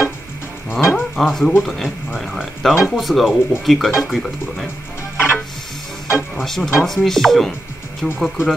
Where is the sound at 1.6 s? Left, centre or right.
Centre.